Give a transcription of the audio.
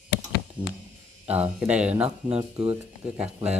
Cái đây là nó cứ cái cặt là.